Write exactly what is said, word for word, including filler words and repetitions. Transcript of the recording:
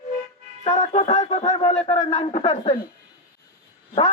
তারা কোথায় কোথায় বলে তারা নাইনটি পার্সেন্ট।